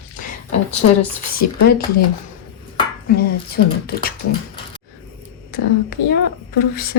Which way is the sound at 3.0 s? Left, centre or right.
Left.